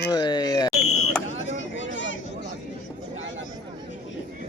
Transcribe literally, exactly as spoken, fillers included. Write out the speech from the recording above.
হয়ে।